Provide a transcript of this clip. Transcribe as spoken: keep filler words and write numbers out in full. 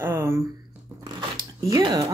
Um, yeah.